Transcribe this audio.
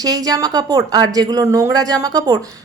সেই জামা কাপড় আর যেগুলো নোংরা জামা কাপড়।